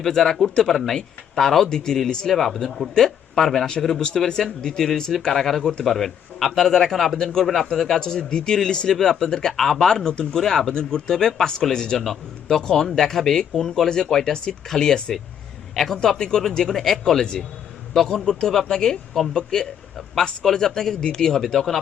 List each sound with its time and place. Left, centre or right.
0.0 s speech: centre
1.6 s a man's voice: centre
2.3 s a man's voice: centre
7.7 s speech: centre
9.9 s a man's voice: left
15.7 s a man's voice: centre
16.1 s a man's voice: centre